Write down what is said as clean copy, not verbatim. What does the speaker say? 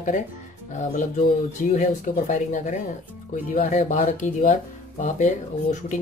करें, मतलब जो जीव है उसके ऊपर फायरिंग ना करें। कोई दीवार है, बाहर की दीवार, वहाँ पे वो शूटिंग।